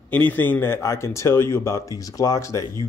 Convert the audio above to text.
Anything that I can tell you about these Glocks that you